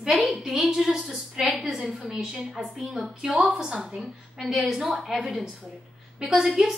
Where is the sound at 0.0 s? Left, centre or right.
Centre.